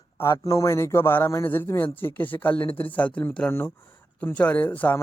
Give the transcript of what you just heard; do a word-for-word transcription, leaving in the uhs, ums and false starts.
आठ नऊ महिने किंवा बारा महिने जरी तुम्ही यांचे केस काढले नाही तरी चालतील मित्रांनो. तुमच्यावर आहे, सहा.